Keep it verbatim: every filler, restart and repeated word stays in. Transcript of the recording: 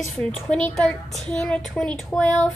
It's from twenty thirteen or twenty twelve.